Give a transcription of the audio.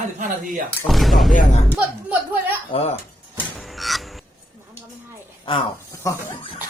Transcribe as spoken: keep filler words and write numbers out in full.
ห้าสิบห้านาทีอ่ะ ต้องกินต่อเนื่องอ่ะ หมดหมดถ้วยแล้ว เออ น้ำก็ไม่ให้ อ้าว